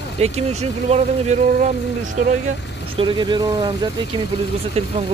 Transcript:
2000 3000 puli bor odamga beraveramizmi 3-4 oyga? 3-4 oyga beraveramiz deyapti. 2000 pulingiz bo'lsa telefon.